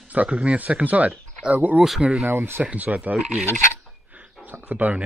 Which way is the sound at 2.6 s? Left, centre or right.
Right.